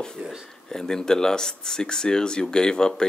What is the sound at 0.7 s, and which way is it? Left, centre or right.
Speech, centre.